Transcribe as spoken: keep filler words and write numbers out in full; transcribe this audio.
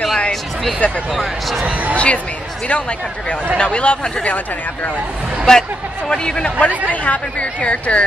She's mean. Specifically. Laura, she's mean. She is mean. We don't like Hunter Valentine. No, we love Hunter Valentine after Ellen. But so what are you gonna? What is gonna happen for your character?